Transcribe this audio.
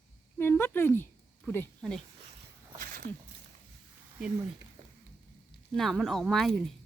แม่นเบิดเลยนี่ ผู้ใดมาเด้ เห็นบ่นี่ น้ำมันออกมาอยู่นี่